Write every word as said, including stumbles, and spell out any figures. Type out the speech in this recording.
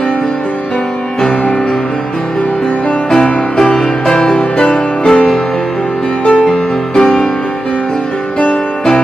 (no speech)